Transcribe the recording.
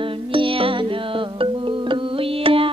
မြတ်တော်မူရာ။